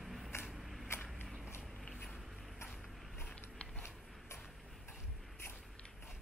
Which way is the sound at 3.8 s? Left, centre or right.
Left.